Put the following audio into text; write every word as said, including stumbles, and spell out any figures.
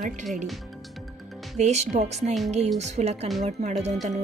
Art ready. Waste ಬಾಕ್ಸ್ನ ಹೆಂಗೆ ಯೂಸ್ಫುಲ್ಲಾಗಿ convert ಮಾಡೋದು ಅಂತ.